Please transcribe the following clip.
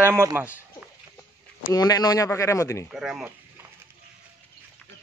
Remote, Mas. Nguneknonya pakai remote ini? Ke remote.